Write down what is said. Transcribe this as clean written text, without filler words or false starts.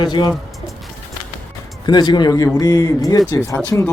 근데 지금 여기 우리 위에 집 4층도.